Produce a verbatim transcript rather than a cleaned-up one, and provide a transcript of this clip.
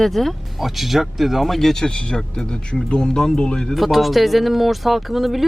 Dedi. Açacak dedi ama geç açacak dedi. Çünkü dondan dolayı dedi. Bazı- Fatoş teyzenin mor salkımını biliyor.